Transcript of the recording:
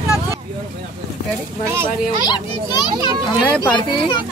અમે ભારતી.